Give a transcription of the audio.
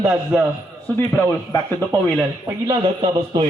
Sudeep Raul back to the pavilion. पहिला धक्का बसतोय.